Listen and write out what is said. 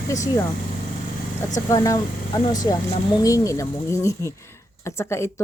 Siya. At saka na ano siya, namungingi, namungingi. At saka ito.